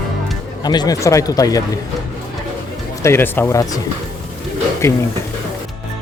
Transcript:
A myśmy wczoraj tutaj jedli. W tej restauracji. Kining.